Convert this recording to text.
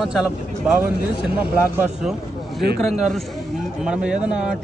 చాలా బాగుంది cinema, block buster. Trivikram గారు మనం ఏదైనా.